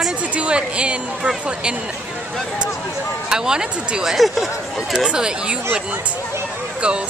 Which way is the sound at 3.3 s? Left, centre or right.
Centre.